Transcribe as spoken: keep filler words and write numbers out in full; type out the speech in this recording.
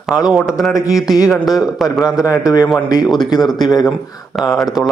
ആൾ ഓട്ടത്തിനിടയ്ക്ക് ഈ തീ കണ്ട് പരിഭ്രാന്തനായിട്ട് വേഗം വണ്ടി ഒതുക്കി നിർത്തി വേഗം ആ, അടുത്തുള്ള.